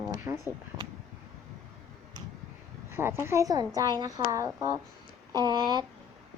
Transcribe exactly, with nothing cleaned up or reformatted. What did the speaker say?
ร้อยห้าสิบ ค่ะ ค่ะ ถ้าใครสนใจนะคะก็ add